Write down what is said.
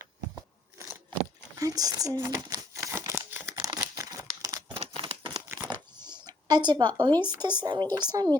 Açtım. Acaba oyun sitesine mi girsem?